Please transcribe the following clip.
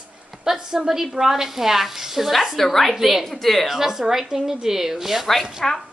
But somebody brought it back. So that's the right thing to do. That's the right thing to do. Yep. Right, Cap?